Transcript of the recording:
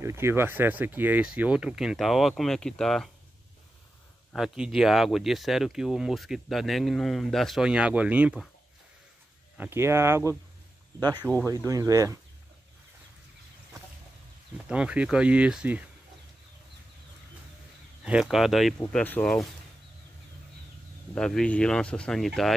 Eu tive acesso aqui a esse outro quintal, olha como é que tá aqui de água. Disseram que o mosquito da dengue não dá só em água limpa. Aqui é a água da chuva e do inverno. Então fica aí esse recado aí pro pessoal da vigilância sanitária.